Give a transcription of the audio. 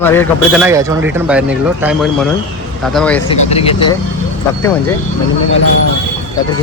माझे कपडे त्यांना घ्यायचे म्हणून रिटर्न बाहेर निघलो, टाईम होईल म्हणून. आता बघा, एसी काहीतरी घेते, बघते म्हणजे म्हणजे मला काहीतरी.